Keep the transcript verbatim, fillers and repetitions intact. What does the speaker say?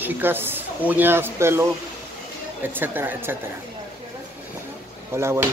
Chicas, uñas, pelo, etcétera, etcétera. Hola, buenos.